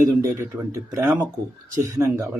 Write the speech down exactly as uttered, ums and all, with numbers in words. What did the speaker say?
ఉండేటటువంటి ప్రేమకు చిహ్నంగా.